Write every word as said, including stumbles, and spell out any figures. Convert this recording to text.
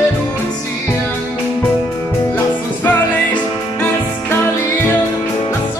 Reduzieren. Lass uns völlig eskalieren. Lass